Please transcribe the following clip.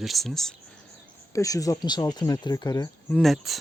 Bilirsiniz. 566 metrekare net.